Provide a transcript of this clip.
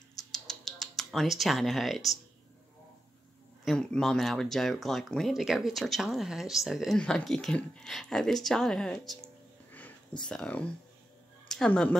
On his China hutch. And Mom and I would joke, like, we need to go get your China hutch so that Monkey can have his China hutch. So, hi, Monkey.